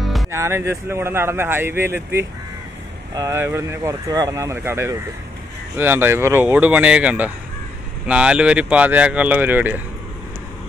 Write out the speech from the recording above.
ഞാനും ജസ്റ്റിലും കൂടെ നടന്ന് ഹൈവേയിലെത്തി. ഇവിടെ നിന്ന് കുറച്ചുകൂടെ നടന്നാൽ മതി കടയിലോട്ട്. ഇത് കണ്ടോ, ഇപ്പൊ റോഡ് പണിയൊക്കെ ഉണ്ടോ, 4 വരി പാതയാക്കാനുള്ള പരിപാടിയാണ്.